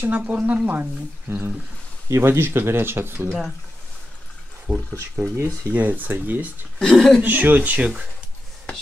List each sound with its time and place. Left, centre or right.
0.3 s speech: right
1.3 s speech: right
4.7 s speech: centre
5.1 s speech: right
5.8 s speech: right
6.8 s speech: centre
7.2 s speech: right